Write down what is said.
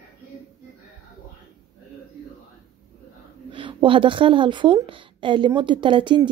وهدخلها الفرن لمدة 30.